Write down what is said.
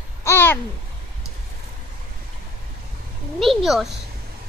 Niños.